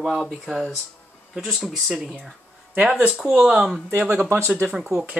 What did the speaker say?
While because they're just gonna be sitting here. They have this cool, they have like a bunch of different cool